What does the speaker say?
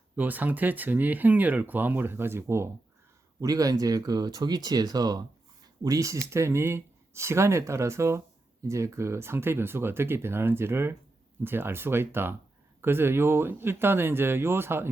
요 상태 전이 행렬을 구함으로 해가지고 우리가 이제 그 초기치에서 우리 시스템이 시간에 따라서 이제 그 상태 변수가 어떻게 변하는지를 이제 알 수가 있다. 그래서 요 일단은 이제.